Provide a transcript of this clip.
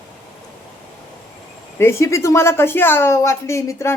Recipe तुम्हाला कशी वाटली मित्रांनो?